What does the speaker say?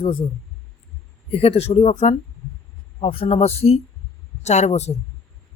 বছর। এক্ষেত্রে সঠিক option, option number C, 4 বছর।